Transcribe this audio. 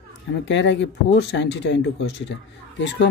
हमें कह रहा है कि 4 sine theta into cos theta, तो इसको।